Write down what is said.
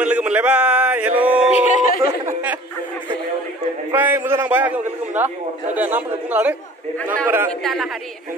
लोगो मोनलायबाय। Hello' ओमफ्राय मोजां नांबाय आगोल लोगो मोना। दे नामफोरखौ बुंना लादो। नामफोरा?